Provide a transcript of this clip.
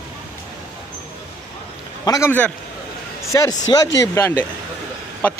வணக்கம் sir. Sir, Sivaji brand 10.